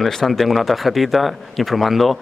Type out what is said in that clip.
En el stand tengo una tarjetita informando.